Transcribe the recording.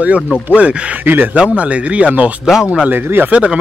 Ellos no pueden y les da una alegría, nos da una alegría. Fíjate que